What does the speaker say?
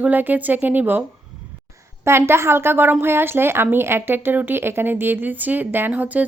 গুলোকে চেকে নিব। প্যানটা হালকা গরম হয়ে আসলে আমি একটা একটা রুটি এখানে দিয়ে দিচ্ছি। দেন হচ্ছে।